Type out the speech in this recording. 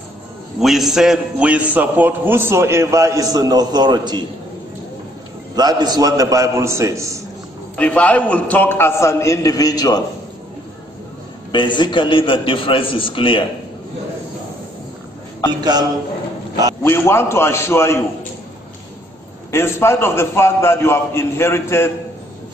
We said we support whosoever is in authority. That is what the Bible says. If I will talk as an individual, basically the difference is clear. We want to assure you, in spite of the fact that you have inherited.